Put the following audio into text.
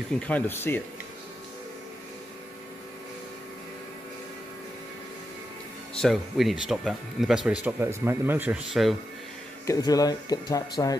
You can kind of see it. So we need to stop that, and the best way to stop that is to mount the motor. So get the drill out, get the taps out.